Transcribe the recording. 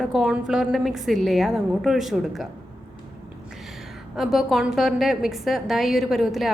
കോൺഫ്ലവറിന്റെ mix ഇല്ലേ, അതങ്ങോട്ട് ഒഴിച്ചു കൊടുക്കുക. അപ്പോൾ കോൺഫ്ലവറിന്റെ മിക്സ് ദാ ഈ ഒരു പരുവത്തിൽ.